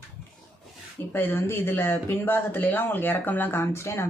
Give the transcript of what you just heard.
இப்போ இது வந்து இதில் பின்பாகத்துலலாம் உங்களுக்கு இறக்கம்லாம் காமிச்சிட்டேன். நான்.